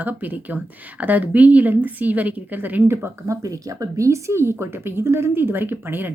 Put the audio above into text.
பிரிக்கும். அதாவது பியிலேருந்து சி வரைக்கும் இருக்கிறது ரெண்டு பக்கமாக பிரிக்கும். அப்போ PC equal to, அப்போ இதுலேருந்து இது வரைக்கும் 12.